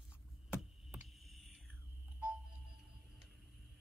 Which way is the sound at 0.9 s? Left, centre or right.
Centre.